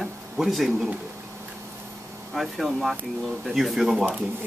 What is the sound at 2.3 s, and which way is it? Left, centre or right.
A man's voice, centre.